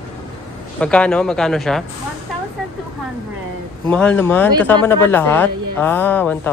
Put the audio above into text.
Magkano? Magkano siya? 1,200. Mahal naman. With Kasama na ba lahat? Yes. Ah, 1,000.